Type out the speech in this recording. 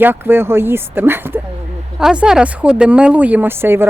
Як ви його їстимете? А зараз ходимо, милуємося і.